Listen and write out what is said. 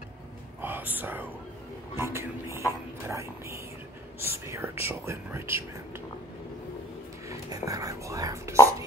Also, it can mean that I need spiritual enrichment and that I will have to